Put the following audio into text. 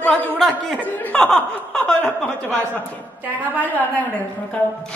ചൂടാക്കി. തേങ്ങാപ്പാൽ പറഞ്ഞ.